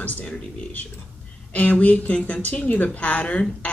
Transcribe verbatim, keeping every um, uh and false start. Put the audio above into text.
Standard deviation. And we can continue the pattern.